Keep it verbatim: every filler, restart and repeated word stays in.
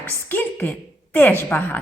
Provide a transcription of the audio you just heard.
Скільки теж багато.